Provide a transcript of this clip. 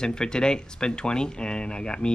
And for today, spent 20 and I got me